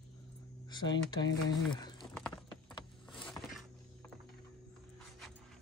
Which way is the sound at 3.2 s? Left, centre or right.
Centre.